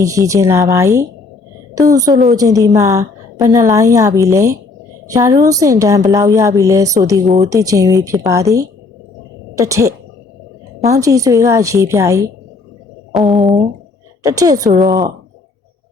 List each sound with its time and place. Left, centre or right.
0.0 s a woman's voice: centre
14.7 s speech: right